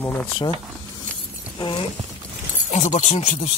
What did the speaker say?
Termometrze. Zobaczymy przede wszystkim.